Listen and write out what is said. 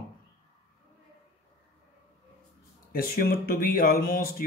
Assumed to be almost.